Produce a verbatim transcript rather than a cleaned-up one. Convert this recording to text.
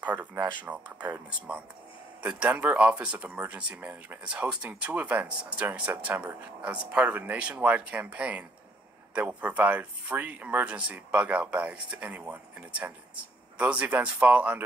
Part of National Preparedness Month. The Denver Office of Emergency Management is hosting two events during September as part of a nationwide campaign that will provide free emergency bug out bags to anyone in attendance. Those events fall under